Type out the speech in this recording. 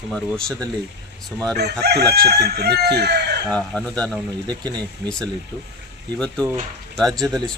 ಸುಮಾರು ವರ್ಷದಲ್ಲಿ ಸುಮಾರು 10 ಲಕ್ಷಕ್ಕಿಂತ ಮಿಕ್ಕಿ ಅನುದಾನವನ್ನು ಇದಕ್ಕೇ ಮೀಸಲಿಟ್ಟು ಇವತ್ತು ರಾಜ್ಯದಲ್ಲಿ.